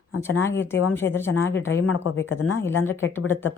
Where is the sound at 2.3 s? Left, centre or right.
Left.